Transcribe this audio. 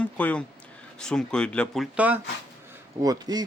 Сумкою для пульта. От, і